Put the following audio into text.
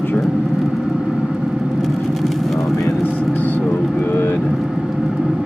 Sure. Oh man, this looks so good.